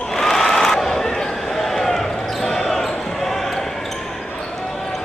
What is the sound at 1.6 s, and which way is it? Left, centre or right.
Basketball bounce, centre.